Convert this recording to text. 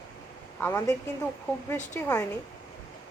আমাদের কিন্তু খুব বৃষ্টি হয়নি।